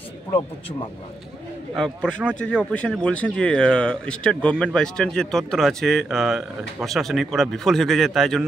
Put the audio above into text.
পুরো পশ্চিমবাংলা। প্রশ্ন হচ্ছে যে অপোজিশন বলছেন যে স্টেট গভর্নমেন্ট বা স্টেট যে তন্ত্র আছে প্রশাসনিক, ওরা বিফল হয়ে গেছে, তাই জন্য।